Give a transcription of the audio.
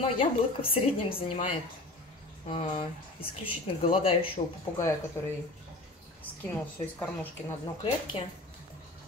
Но яблоко в среднем занимает исключительно голодающего попугая, который скинул все из кормушки на дно клетки.